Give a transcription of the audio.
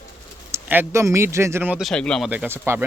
একদম মিড রেঞ্জের মধ্যে শাড়িগুলো আমাদের কাছে পাবেন।